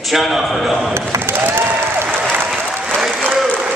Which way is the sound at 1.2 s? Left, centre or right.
Right.